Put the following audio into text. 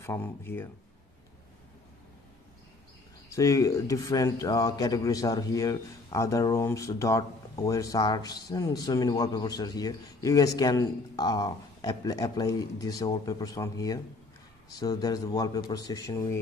From here. So different categories are here, other rooms, dot where arts, and so many wallpapers are here. You guys can apply these wallpapers from here. So there's the wallpaper section. We